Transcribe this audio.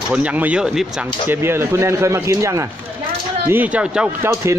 คนยังไม่เยอะรีบสั่งเจเบียร์เลยคุณแนนเคยมากินยังอ่ะ นี่เจ้าถิ่น.